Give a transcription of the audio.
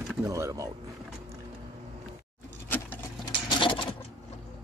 I'm going to let him out.